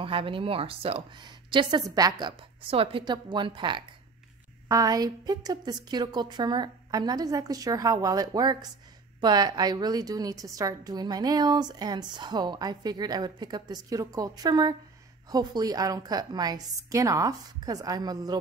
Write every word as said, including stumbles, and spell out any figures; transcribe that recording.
Don't have any more. So just as a backup. So I picked up one pack. I picked up this cuticle trimmer. I'm not exactly sure how well it works, but I really do need to start doing my nails. And so I figured I would pick up this cuticle trimmer. Hopefully I don't cut my skin off because I'm a little